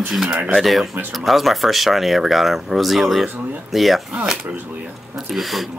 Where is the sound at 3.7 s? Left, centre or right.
Centre.